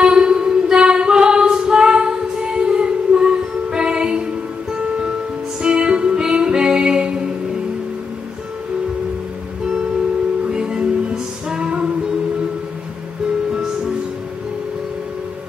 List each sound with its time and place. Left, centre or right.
0.0 s a sound: right
0.7 s female singing: right
2.5 s music: right
5.6 s music: right
10.5 s music: centre